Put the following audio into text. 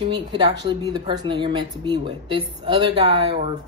You meet could actually be the person that you're meant to be with. This other guy or